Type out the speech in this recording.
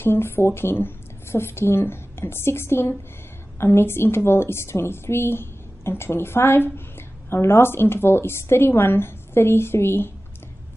14, 15, and 16. Our next interval is 23 and 25. Our last interval is 31, 33,